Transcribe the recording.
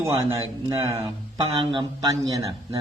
Liwanag na pangangampanya na.